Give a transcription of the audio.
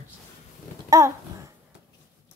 Oh.